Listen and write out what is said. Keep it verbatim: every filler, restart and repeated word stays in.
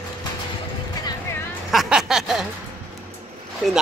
我给你开大门啊！哈哈哈哈。